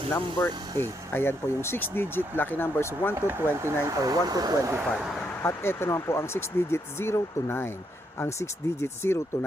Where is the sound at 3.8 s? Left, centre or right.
Right.